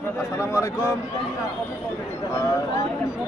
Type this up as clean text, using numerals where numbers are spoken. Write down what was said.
আসসালামু আলাইকুম।